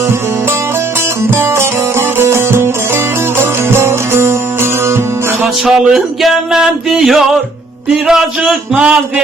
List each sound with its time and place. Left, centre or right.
1.2 s music: right
5.6 s music: centre